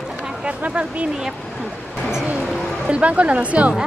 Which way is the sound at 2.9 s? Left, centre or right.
Right.